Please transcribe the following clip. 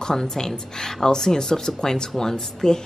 content. I'll see you in subsequent ones. Stay